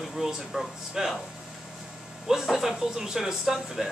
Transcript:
The rules and broke the spell. It wasn't as if I pulled some sort of stunt for them.